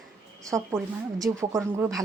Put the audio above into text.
সব পরিমাণ যে উপকরণগুলো ভালো।